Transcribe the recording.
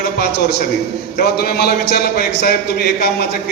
5 वर्षांनी, तेव्हा तुम्ही मला विचारलं पाहिजे की साहेब, तुम्ही हे काम माझं.